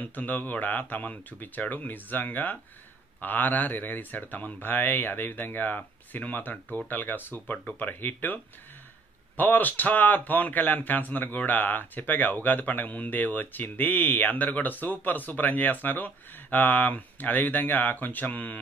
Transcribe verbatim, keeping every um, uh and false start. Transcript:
ఎంతుందో కూడా తమన్ చూపించాడు. నిజంగా ఆర్ఆర్ ఇరగదీశాడు తమన్ భాయ్. అదేవిధంగా సినిమా మాత్రం టోటల్గా super duper hit. Power star Pawan Kalyan fans అందరు కూడా చెప్పాగా ఉగాది పండుగ ముందే వచ్చింది, అందరు కూడా super super enjoy చేస్తున్నారు. అదేవిధంగా కొంచెం.